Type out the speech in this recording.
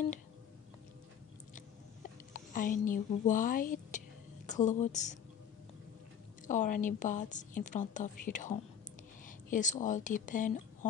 Any white clothes or any birds in front of your home. It's all depend.